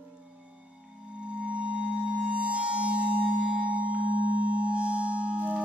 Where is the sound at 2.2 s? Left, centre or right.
Right.